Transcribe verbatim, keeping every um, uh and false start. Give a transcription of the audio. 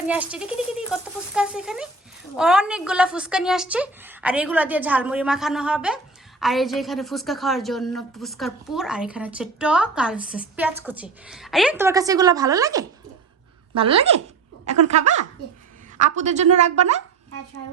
নিয়ে আসছে। দেখি দেখি দেখি কত ফুচকা আছে এখানে। অনেকগুলা ফুচকা নিয়ে আসছে। আর এগুলা দিয়ে ঝালমুড়ি মাখানো হবে। আর এই যে এখানে ফুচকা খাওয়ার জন্য ফুচকার পুর, আর এখানে হচ্ছে টক আর হচ্ছে পেঁয়াজ কুচি। আরে তোমার কাছে এগুলা ভালো লাগে? ভালো লাগে? এখন খাবা? আপুদের জন্য রাখবা না?